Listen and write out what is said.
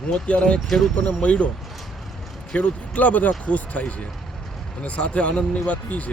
હું અત્યારે ખેડૂતોને મળ્યો, ખેડૂત એટલા બધા ખુશ થાય છે અને સાથે આનંદની વાત એ છે.